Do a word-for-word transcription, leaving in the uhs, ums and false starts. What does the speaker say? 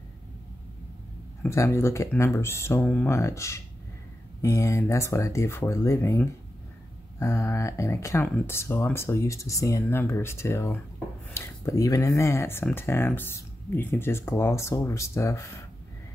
Sometimes you look at numbers so much, and that's what I did for a living, uh, an accountant. So I'm so used to seeing numbers till, but even in that, sometimes you can just gloss over stuff.